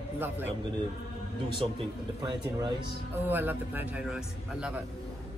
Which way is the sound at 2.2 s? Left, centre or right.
Centre.